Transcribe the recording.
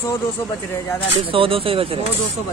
100-200 बच रहे हैं, ज़्यादा नहीं। सिर्फ 100-200 ही बच रहे हैं। 100-200।